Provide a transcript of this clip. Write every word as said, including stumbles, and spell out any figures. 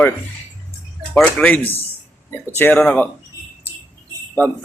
Pork. Pork ribs. Puchero na ko.